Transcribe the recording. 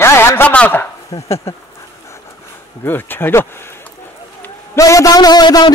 यहाँ ह्यान्डसम आउँछ। गुड। ल यता आउनु हो, यता आउनु।